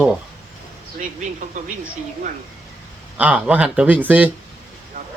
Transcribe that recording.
เลขวิ่งผมก็วิ่ง 4 งวด ว่าหันก็วิ่งสี่ ครับ